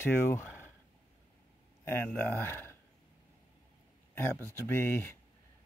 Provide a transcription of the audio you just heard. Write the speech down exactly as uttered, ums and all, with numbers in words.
Two, and uh, happens to be.